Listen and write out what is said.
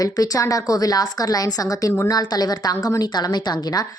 பிச்சாண்டார் கோவில் Oscar line சங்கத்தின் முன்னாள் தலைவர் தங்கமணி தலைமை தாங்கினார்.